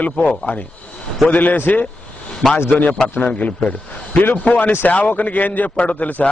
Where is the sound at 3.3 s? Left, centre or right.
Left.